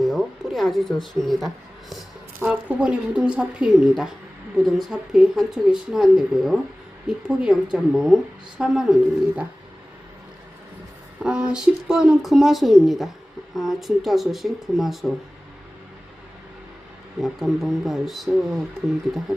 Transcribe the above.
뿌리 아주 좋습니다. 9번이 무등사피입니다. 무등사피 한쪽에 신환되고요. 이 폭이 0.5, 4만원입니다. 10번은 금화소입니다. 중짜소신 금화소. 약간 뭔가 있어 보이기도.